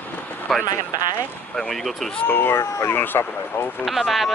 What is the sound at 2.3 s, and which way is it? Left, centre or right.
Speech, left.